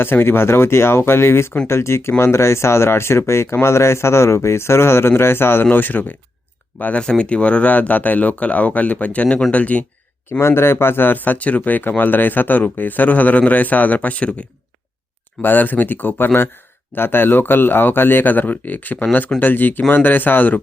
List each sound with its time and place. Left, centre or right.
0.0 s speech: left
5.6 s speech: left
7.0 s speech: centre
10.4 s speech: left
15.4 s speech: left